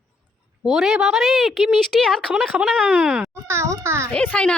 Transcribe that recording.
ওরে বাবারে, কি মিষ্টি, আর খাবো না, খাবো না। এই সাইনা।